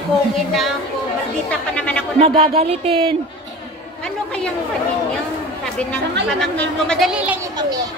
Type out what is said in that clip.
Pogi na ako. Maldita pa naman ako. Magagalitin. Ano kayang kaninyo? Sabi ng pamangkin ko, madali lang yung kami.